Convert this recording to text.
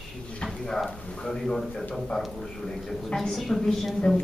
Și gestiunea lucrărilor pe tot parcursul And execuției. Supervision the